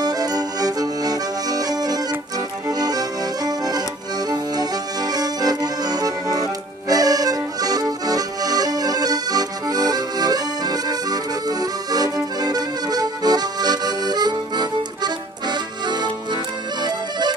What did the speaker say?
(no speech)